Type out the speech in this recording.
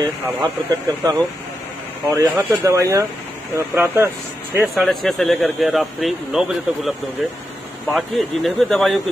आभार प्रकट करता हूँ। और यहाँ पे दवाइयाँ प्रातः 6, 6:30 से लेकर के रात्रि 9 बजे तक उपलब्ध होंगे। बाकी जिन्हें भी दवाइयों की।